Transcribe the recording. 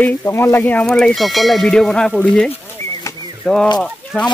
ତମର୍ ଲାଗି, ଆମର୍ ଲାଗି, ସବକର୍ ଲାଗି ଭିଡିଓ ବନାବା ପଡୁଛେ। ତ ଛୁଆ।